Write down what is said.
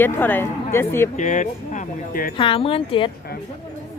เท่าไหร่70 7 57,000 57,000 ครับ